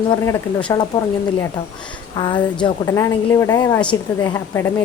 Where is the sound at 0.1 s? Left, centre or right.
Centre.